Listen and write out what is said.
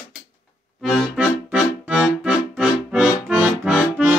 (no speech)